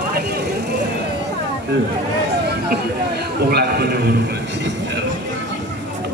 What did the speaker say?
Wong lagune urung.